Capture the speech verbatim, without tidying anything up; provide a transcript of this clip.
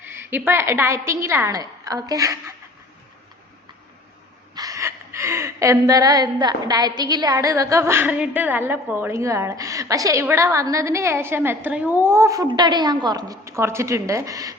ഇപ്പം ഡയറ്റിങ്ങിലാണ്. ഓക്കെ, എന്താ എന്താ ഡയറ്റിങ്ങിലാണ് ഇതൊക്കെ പറഞ്ഞിട്ട് നല്ല പോളിങ്ങുമാണ്. പക്ഷെ ഇവിടെ വന്നതിന് ശേഷം എത്രയോ ഫുഡടി ഞാൻ കുറഞ്ഞ കുറച്ചിട്ടുണ്ട്.